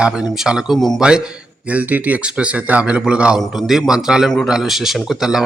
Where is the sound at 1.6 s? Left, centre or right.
Right.